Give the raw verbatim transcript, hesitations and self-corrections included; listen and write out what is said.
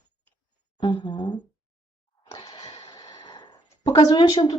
Mhm. Pokazują się